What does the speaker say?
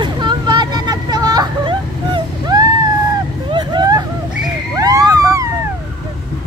Ang bata nagtawa.